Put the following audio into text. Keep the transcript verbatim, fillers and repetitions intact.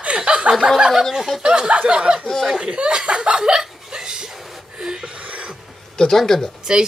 巻物何も入ってない。ちょっと待って、さっき。じゃあじゃんけんだ。最。